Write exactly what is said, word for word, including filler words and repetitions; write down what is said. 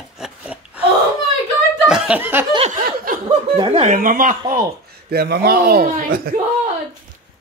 Oh mein Gott, Nein, nein, der Mama auch. Der Mama Oh auch. Mein Gott.